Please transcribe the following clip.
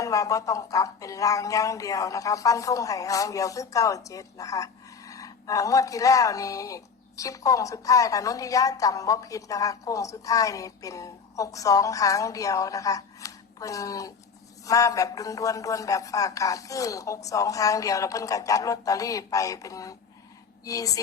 ว่าบ่ต้องกลับเป็นล่างอย่างเดียวนะคะ ฟันธงไห้หางเดียวคือ97นะคะ งวดที่แล้วนี่คลิปโค้งสุดท้ายถ้านนทิยาจำบ่ผิดนะคะ โค้งสุดท้ายนี่เป็น62หางเดียวนะคะเพิ่น มาแบบด่วนๆด่วนแบบฝากขาดคือ62หางเดียว แล้วเพิ่นก็จัดลอตเตอรี่ไปเป็น20